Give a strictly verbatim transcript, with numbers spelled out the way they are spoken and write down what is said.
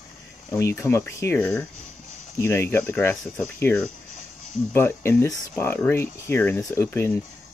And when you come up here, you know, you got the grass that's up here. But in this spot right here, in this open